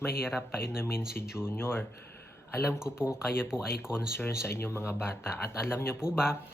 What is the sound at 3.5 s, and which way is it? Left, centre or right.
Speech, centre.